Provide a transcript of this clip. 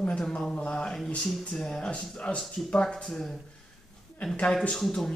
Met een mandala en je ziet, als het je pakt en kijk eens goed om.